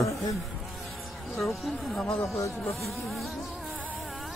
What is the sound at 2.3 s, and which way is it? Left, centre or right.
Speech, left.